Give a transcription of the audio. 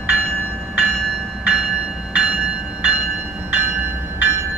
(no speech)